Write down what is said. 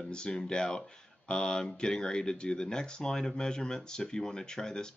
I'm zoomed out. Getting ready to do the next line of measurements. So if you want to try this.